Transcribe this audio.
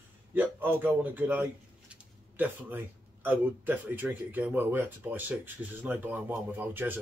Yep, I'll go on a good 8. Definitely. I will definitely drink it again. Well, we had to buy 6 because there's no buying one with old Jezza